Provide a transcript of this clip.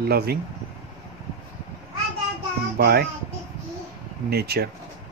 Loving by nature.